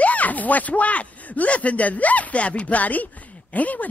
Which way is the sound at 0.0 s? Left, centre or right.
Left.